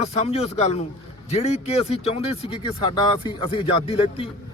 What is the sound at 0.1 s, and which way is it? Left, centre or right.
Speech, centre.